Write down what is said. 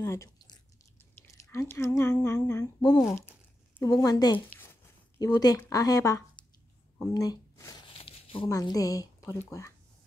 아주. 앙앙앙앙앙. 뭐 먹어? 이거 먹으면 안 돼. 이거 돼. 아, 해봐. 없네. 먹으면 안 돼. 버릴 거야.